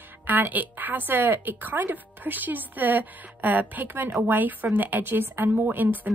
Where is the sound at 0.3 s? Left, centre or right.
Right.